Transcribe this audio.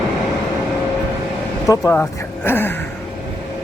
То так.